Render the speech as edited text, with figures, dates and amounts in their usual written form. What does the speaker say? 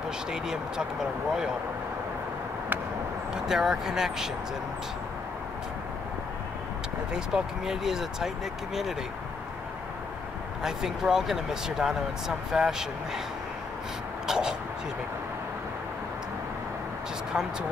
Busch Stadium, talking about a Royal. But there are connections, and the baseball community is a tight-knit community. I think we're all going to miss Yordano in some fashion. Excuse me. Just come to